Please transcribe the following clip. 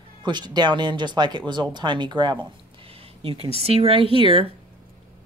Pushed it down in just like it was old-timey gravel. You can see right here.